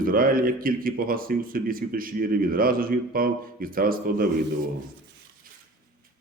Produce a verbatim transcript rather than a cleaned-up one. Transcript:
Ізраїль, як тільки погасив собі світоч віри, відразу ж відпав від царства Давидового.